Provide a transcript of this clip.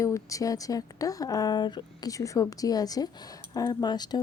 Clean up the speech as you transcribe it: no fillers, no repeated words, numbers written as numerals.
উচ্ছে আছে একটা, আর কিছু সবজি আছে, আর মাছটাও।